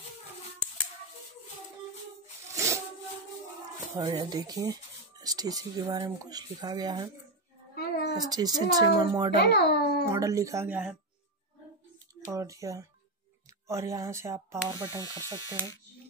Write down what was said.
और यह देखिए STC के बारे में कुछ लिखा गया है, STC model लिखा गया है। और यहाँ से आप पावर बटन कर सकते हैं।